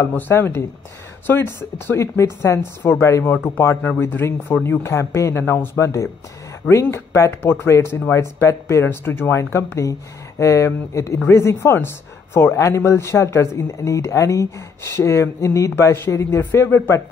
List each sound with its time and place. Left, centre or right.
0.3 s speech: left
8.8 s speech: left